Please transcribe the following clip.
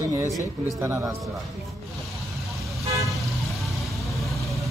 ASI, police थाना राजपुरा।